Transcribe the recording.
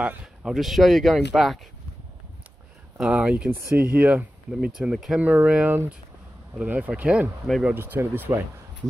I'll just show you going back. You can see here, let me turn the camera around. I don't know if I can. Maybe I'll just turn it this way.